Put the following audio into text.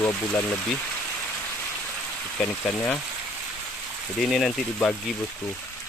2 bulan lebih ikan-ikannya. Jadi ini nanti dibagi bosku.